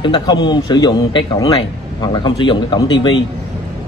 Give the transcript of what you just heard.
Chúng ta không sử dụng cái cổng này hoặc là không sử dụng cái cổng TV.